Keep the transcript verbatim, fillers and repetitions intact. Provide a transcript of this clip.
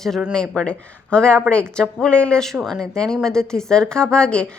જરૂર નહીં પડે. હવે આપણે એક ચપ્પુ લઈ લેશું અને તેની મદદથી સરખા ભાગે.